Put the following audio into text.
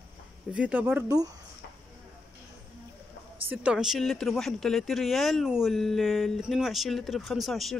فيتا برضو 26 لتر ب31 ريال، وال 22 لتر ب25.